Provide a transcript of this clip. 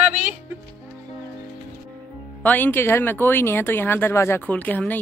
और इनके घर में कोई नहीं है तो यहाँ दरवाजा खोल के हमने।